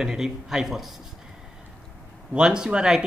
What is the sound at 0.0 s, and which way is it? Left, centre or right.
Speech, centre.